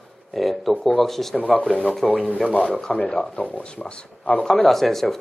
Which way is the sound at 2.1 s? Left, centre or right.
Right.